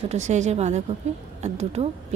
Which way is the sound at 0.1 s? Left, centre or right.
Right.